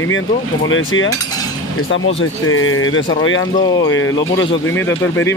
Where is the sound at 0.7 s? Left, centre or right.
Left.